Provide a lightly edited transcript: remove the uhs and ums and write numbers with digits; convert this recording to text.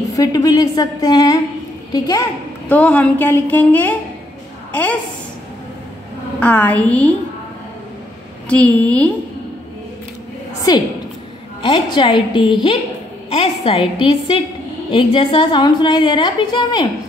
Fit भी लिख सकते हैं, ठीक है। तो हम क्या लिखेंगे? SIT sit, HIT hit, SIT sit। एक जैसा साउंड सुनाई दे रहा है पीछे हमें।